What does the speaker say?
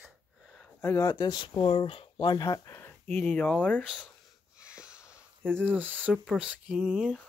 I got this for $180. This is super skinny.